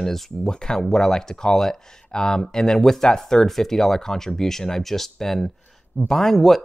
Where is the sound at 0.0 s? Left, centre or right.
Centre.